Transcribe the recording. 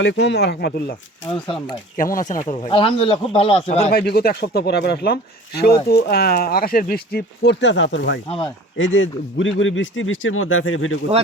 আলাইকুম রহমতুল্লাহ। সালাম ভাই। কেমন আছেন আতর ভাই? আলহামদুলিল্লাহ, খুব ভালো আছে। আতর ভাই, বিগত এক সপ্তাহ পর আবার আসলাম, সেহেতু আকাশের বৃষ্টি পড়তে আছে আতর ভাই। হ্যাঁ ভাই। এই যে গুড়ি গুড়ি বৃষ্টি, বৃষ্টির মধ্যে থেকে ভিডিও করছি।